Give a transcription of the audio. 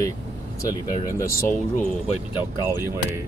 这里的人的收入会比较高，因为。